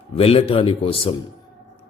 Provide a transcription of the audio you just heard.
వెళ్ళటాని కోసం.